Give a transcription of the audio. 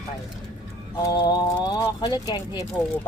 ไป อ๋อเขาเรียกแกงเทโพ